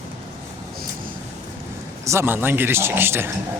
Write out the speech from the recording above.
Zamanla gelişecek işte.